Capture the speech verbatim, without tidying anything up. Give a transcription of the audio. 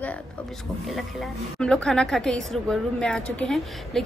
गया तो अब इसको अकेला खिला रहे। हम लोग खाना खा के इस रूम में आ चुके हैं, लेकिन।